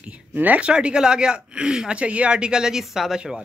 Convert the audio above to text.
Next article आ गया। अच्छा ये आर्टिकल है जी सादा शलवार।